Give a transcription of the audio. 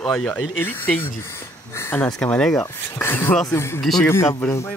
Olha, ó, ele entende. Ah, não, isso aqui é mais legal. Nossa, o Gui chega a ficar branco.